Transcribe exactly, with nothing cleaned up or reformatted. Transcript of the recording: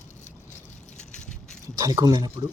ధనికుడైనప్పుడు.